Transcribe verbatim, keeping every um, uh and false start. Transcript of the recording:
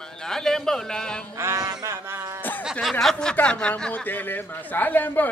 Lalembola. Ah, mama. Terafuka mamutelema salembo.